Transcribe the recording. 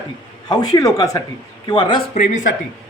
हौशी लोकांसाठी किंवा रसप्रेमीसाठी.